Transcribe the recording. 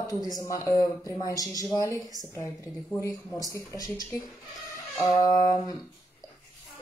Tudi pri manjših živalih, se pravi pri dihurjih, morskih prašičkih.